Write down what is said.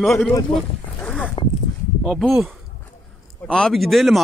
Bismillahirrahmanirrahim. Abu. Abi gidelim.